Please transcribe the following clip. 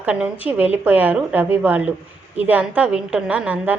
అక్కడి నుంచి వెళ్ళిపోయారు రవి వాళ్ళు. ఇదంతా వింటున్న నందన.